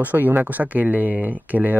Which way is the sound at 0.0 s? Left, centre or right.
Right.